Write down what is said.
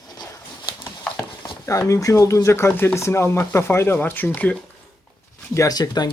Yani mümkün olduğunca kalitelisini almakta fayda var. Çünkü gerçekten.